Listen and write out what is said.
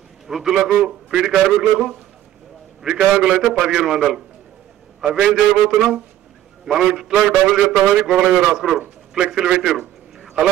వృద్ధులకు, పీడి కార్మికులకు, వికలాంగులు అయితే 1500. అవేం చేయబోతున్నాం మనం? ఇట్లా డబుల్ చేస్తామని గోడల మీద రాసుకున్నారు, ఫ్లెక్సీలు పెట్టారు. అలా.